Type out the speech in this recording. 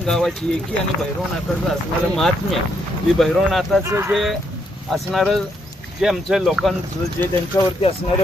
गावाची एकी आणि भैरवनाथाचं असणारं महात्म्य, ही भैरवनाथाचं जे असणारं जे आमच्या लोकांचं जे त्यांच्यावरती असणारे.